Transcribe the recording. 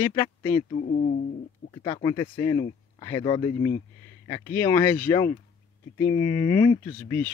Sempre atento o que está acontecendo ao redor de mim. Aqui é uma região que tem muitos bichos.